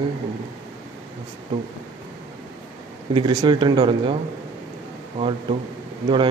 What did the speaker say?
F2. இதுக்கு resultant வரைஞ்சா R2. இதோட.